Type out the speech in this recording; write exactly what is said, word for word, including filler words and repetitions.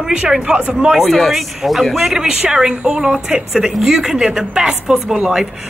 I'm gonna be sharing parts of my story, Oh, yes. Oh, yes. and we're gonna be sharing all our tips so that you can live the best possible life.